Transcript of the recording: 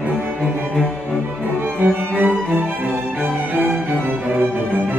(no speech)